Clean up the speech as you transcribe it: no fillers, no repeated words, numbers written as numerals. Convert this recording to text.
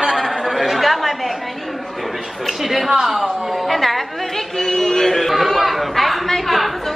You got my back, honey. She did. En daar hebben we Ricky. Hij heeft mij.